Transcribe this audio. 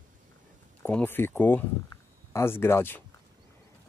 Como ficou as grades.